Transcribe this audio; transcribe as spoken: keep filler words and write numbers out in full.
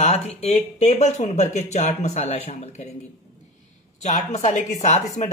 साथ ही एक table spoon भर के चाट मसाला शामिल करेंगे। चाट मसाले के साथ इसमें।